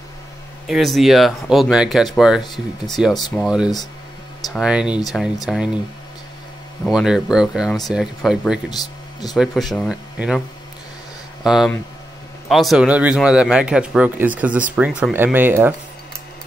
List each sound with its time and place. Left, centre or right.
0.7 s a man's voice: centre
6.9 s a man's voice: centre
8.6 s speech: centre
9.3 s a man's voice: centre
11.4 s a man's voice: centre